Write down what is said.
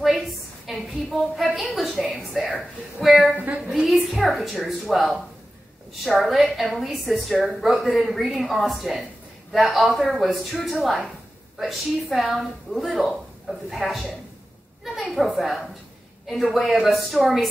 Place and people have English names there, where these caricatures dwell. Charlotte, Emily's sister, wrote that in reading Austen, that author was true to life, but she found little of the passion, nothing profound, in the way of a stormy